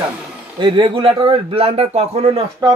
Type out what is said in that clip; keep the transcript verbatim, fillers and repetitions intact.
এই রেগুলেটরের ব্লেন্ডার কখনো নষ্ট।